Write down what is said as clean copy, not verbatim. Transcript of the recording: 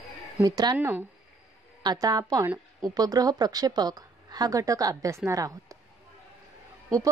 मित्रांनो, आता आपण उपग्रह प्रक्षेपक हा घटक अभ्यासणार आहोत.